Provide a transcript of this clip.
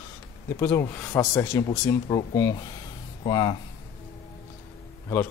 Depois eu faço certinho por cima com a relógio.